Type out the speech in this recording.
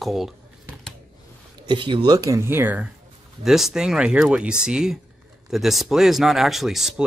Cold. If you look in here, this thing right here, what you see, the display is not actually split.